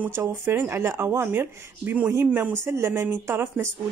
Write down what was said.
متوفرين على أوامر بمهمة مسلمة من طرف مسؤولين.